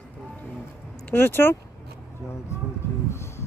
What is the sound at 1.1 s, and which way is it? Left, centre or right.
Speech, left.